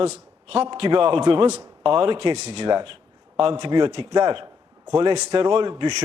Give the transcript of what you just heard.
Hap gibi aldığımız ağrı kesiciler, antibiyotikler, kolesterol düşürücüler.